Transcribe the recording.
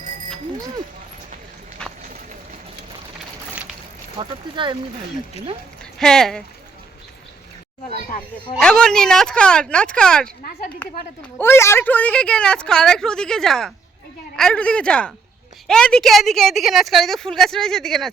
Photo থেকে এমনি ভালো লাগছে না? হ্যাঁ। এমন নাচ কর, নাচ কর। ওই আরেকটু ওদিকে গিয়ে নাচ কর, আরেকটু ওদিকে যা, আরেকটু ওদিকে যা, এদিকে এদিকে এদিকে নাচ কর, এদিকে ফুল গাছ রয়েছে, এদিকে নাচ।